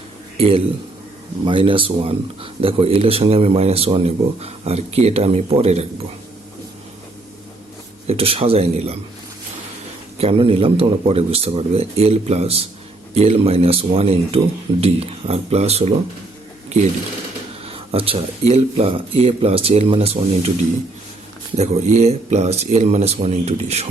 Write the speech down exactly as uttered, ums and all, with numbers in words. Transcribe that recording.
L minus one দেখো এল এর সঙ্গে আমি মাইনাস ওয়ান নেব আর কে এটা আমি পরে রাখবো একটু সাজায় নিলাম কেন নিলাম তোমরা পরে বুঝতে পারবে L plus L minus one into D আর প্লাস হলো কে ডি আচ্ছা L plus A plus L minus one into D দেখো A plus L minus one into D।